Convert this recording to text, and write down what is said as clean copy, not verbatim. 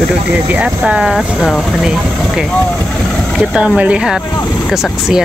Duduk dia di atas. Oh, ini oke. Kita melihat kesaksian.